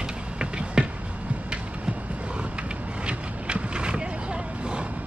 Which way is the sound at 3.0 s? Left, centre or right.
Right.